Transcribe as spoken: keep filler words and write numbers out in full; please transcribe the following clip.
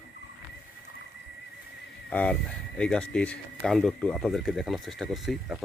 আর এই গাছটির কাণ্ড একটু আপনাদেরকে দেখানোর চেষ্টা করছি।